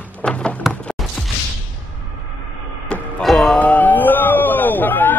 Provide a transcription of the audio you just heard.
Whoa!